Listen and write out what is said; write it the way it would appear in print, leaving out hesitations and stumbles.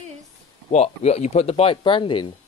What? You put the bike brand in?